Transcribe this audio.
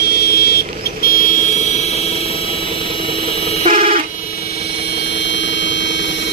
(no speech)